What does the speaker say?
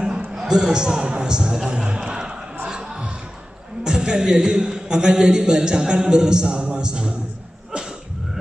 Bersama-sama. Akan jadi bacakan bersama-sama.